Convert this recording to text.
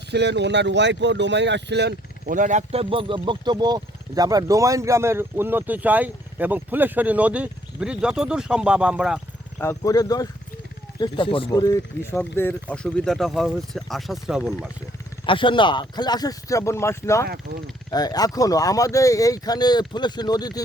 আসছিলেন, ওনার ওয়াইফও ডোমাইন আসছিলেন। ওনার একটা বক্তব্য যে আমরা ডোমাইন গ্রামের উন্নতি চাই এবং ফুলেশ্বরী নদী ব্রিজ যতদূর সম্ভব আমরা করে দেওয়ার চেষ্টা করব। বিশেষ করে কৃষকদের অসুবিধাটা হয় হচ্ছে আষাঢ় শ্রাবণ মাসে। আসেন না, খালি আষাঢ় শ্রাবণ মাস না, এখনও আমাদের এইখানে ফুলেশ্বরী নদীতে।